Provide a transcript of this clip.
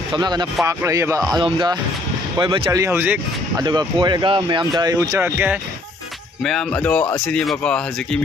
ꯁꯣꯝ ꯅꯥꯀꯟꯗ ꯄꯥꯔꯛ ꯂꯩꯌꯦꯕ, ꯑꯗꯣꯝꯗ ꯀꯣꯏꯕ ꯆꯠꯂꯤ ꯍꯧꯖꯤꯛ꯫ ꯑꯗꯨꯒ ꯀꯣꯏꯔꯒ ꯃꯌꯥꯝꯗ ꯑꯩ ꯎꯠꯆꯔꯛꯀꯦ ꯃꯌꯥꯝ꯫ ꯑꯗꯣ ꯑꯁꯤꯅꯦꯕꯀꯣ ꯍꯧꯖꯤꯛꯀꯤ।